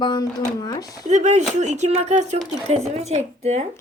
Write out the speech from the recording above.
Bandım var. Bir de ben şu iki makas çok dikkatimi çekti.